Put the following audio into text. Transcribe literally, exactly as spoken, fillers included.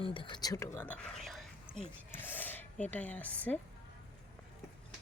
এই দেখো ছোটো গাঁদা ফুল, এই যে এটাই আসছে।